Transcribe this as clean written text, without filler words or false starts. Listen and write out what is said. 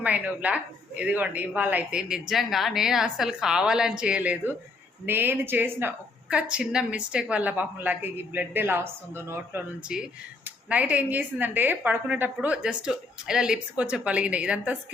My new blog. ఇదిగోండి, ఇవాళ అయితే నిజంగా నేను అసలు కావాలని చేయలేదు. నేను చేసిన ఒక్క చిన్న మిస్టేక్ వల్ల పాపం లక్కీకి బ్లడ్ ఎలా వస్తుందో నోట్లో నుంచి. నైట్ ఏం చేసిందంటే పడుకునేటప్పుడు జస్ట్ ఇలా లిప్స్ కొంచెం పలిగినాయి, ఇదంతా.